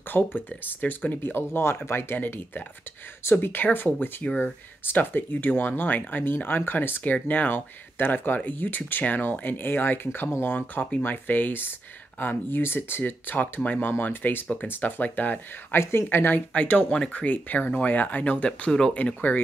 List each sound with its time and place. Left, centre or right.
0.1 s speech: left
1.3 s speech: left
15.8 s speech: left
16.5 s speech: left
18.9 s speech: left